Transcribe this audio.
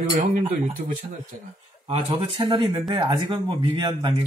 그리고 형님도 유튜브 채널 있잖아요. 아, 저도 채널이 있는데 아직은 뭐 미비한 단계.